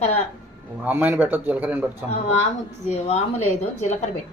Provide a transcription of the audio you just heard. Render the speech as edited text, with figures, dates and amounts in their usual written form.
వామైన పెట్టచ్చు, జీలకర్ర పెట్టచ్చు. వాము లేదు, జీలకర్ర పెట్టు.